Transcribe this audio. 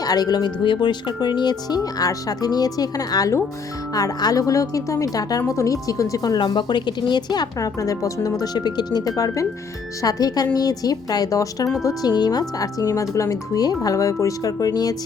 আর এগুলো আমি ধুয়ে পরিষ্কার করে নিয়েছি। আর সাথে নিয়েছি এখানে আলু, আর আলুগুলোও কিন্তু আমি ডাটার মতনই চিকন চিকন লম্বা করে কেটে নিয়েছি। আপনারা আপনাদের পছন্দ মতো শেপে কেটে নিতে পারবেন। সাথে এখানে নিয়েছি প্রায় 10টার মতো চিংড়ি মাছ, আর চিংড়ি মাছগুলো আমি ধুয়ে ভালোভাবে পরিষ্কার করে নিয়েছি।